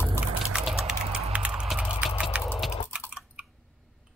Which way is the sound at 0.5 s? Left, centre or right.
Centre.